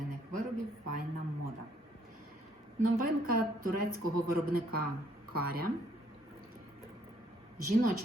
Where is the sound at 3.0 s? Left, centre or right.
Right.